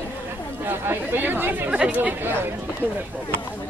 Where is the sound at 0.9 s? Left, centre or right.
Right.